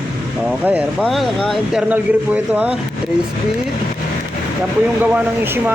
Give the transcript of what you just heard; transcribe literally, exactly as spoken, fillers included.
Okay, ano pa? Naka-internal gear po ito ha. three speed. Yan po yung gawa ng Shimano.